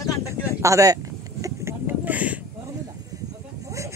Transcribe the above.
അതെ.